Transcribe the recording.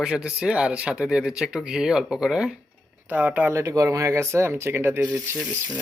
বসিয়ে দিচ্ছি, আর সাথে দিয়ে দিচ্ছি একটু ঘি অল্প করে। তাওয়াটা অলরেডি গরম হয়ে গেছে, আমি চিকেনটা দিয়ে দিচ্ছি। বিসমিল্লাহ।